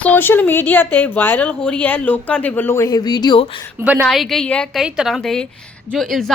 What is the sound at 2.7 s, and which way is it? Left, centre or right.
Speech, left.